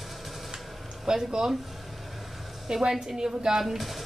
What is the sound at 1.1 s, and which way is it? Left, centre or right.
Speech, right.